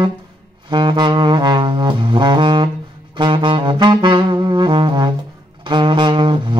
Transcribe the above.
(no speech)